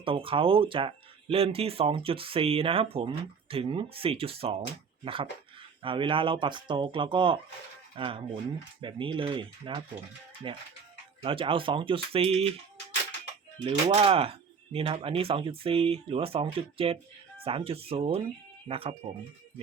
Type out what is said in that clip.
Stroke เขาจะเริ่มที่ 2.4 นะครับผมถึง 4.2 นะครับเวลาเราปรับ stroke เราก็ หมุนแบบนี้เลยนะครับผมเนี่ย เราจะเอา 2.4 หรือว่านี่นะครับ อันนี้ 2.4 หรือว่า 2.7 3.0 นะครับผม